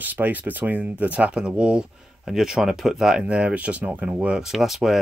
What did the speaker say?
Space between the tap and the wall, and you're trying to put that in there, it's just not going to work. So that's where